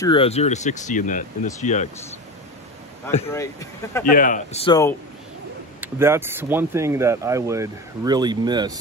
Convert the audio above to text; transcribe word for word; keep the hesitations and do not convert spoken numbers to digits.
Your uh, zero to sixty in that, in this G X? Not great. Yeah, so that's one thing that I would really miss.